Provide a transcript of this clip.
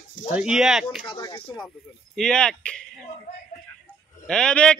ইয়াক ইয়াক এ দেখ।